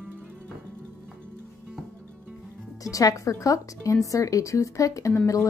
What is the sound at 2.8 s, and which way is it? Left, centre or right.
A woman's voice, left.